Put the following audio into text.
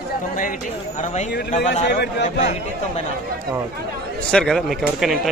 91 60 66 71 94. Okay sir కదా, మీకు ఎవరికైనా ఇంట్రెస్ట్.